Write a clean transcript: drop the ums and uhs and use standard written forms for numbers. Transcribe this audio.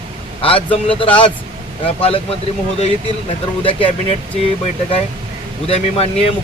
आज जमलं तर आज पालकमंत्री महोदय येतील, नाहीतर उद्या कॅबिनेटची बैठक आहे. उद्या मी माननीय.